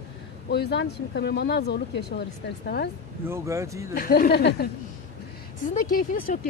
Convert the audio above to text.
O yüzden şimdi kameramanlar zorluk yaşıyorlar ister istemez. Yok, gayet iyiler. Sizin de keyfiniz çok.